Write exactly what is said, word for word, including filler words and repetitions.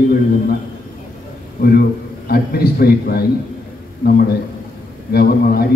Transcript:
കഴുകുന്ന ഒരു അഡ്മിനിസ്ട്രേറ്ററായി നമ്മുടെ ഗവർണർ ആരിഫ്.